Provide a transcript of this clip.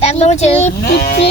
একদম।